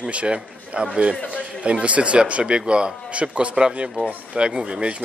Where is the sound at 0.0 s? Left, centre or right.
Right.